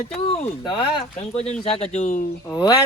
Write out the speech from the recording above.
હતું. તો કંકોજન શાક હતું. ઓવે.